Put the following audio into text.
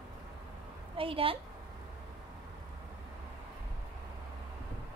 Are you done?